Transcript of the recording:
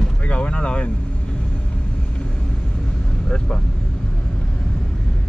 Oiga, buena la ven. Espa.